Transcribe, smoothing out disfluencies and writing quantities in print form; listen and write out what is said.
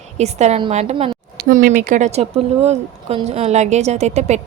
ఇస్తారనమాట. మేము ఇక్కడ చెప్పులు కొంచెం లగేజ్ అయితే.